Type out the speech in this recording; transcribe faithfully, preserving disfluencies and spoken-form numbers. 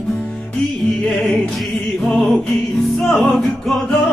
イーエージーオー急ぐ鼓動。